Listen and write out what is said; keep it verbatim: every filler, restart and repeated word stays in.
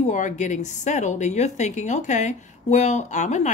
are getting settled and you're thinking, okay, well, I'm a nice